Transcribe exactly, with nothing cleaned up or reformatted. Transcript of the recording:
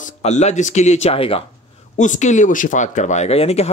अल्लाह जिसके लिए चाहेगा उसके लिए वो शफाअत करवाएगा, यानी कि।